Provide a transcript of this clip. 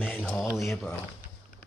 Main hall here, bro.